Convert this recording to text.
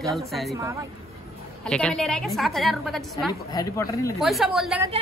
Girls Harry Potter. हल्के में ले रहा है क्या? 7000 रुपए का चश्मा। हैरी पॉटर नहीं लग कोई सा बोल देगा क्या?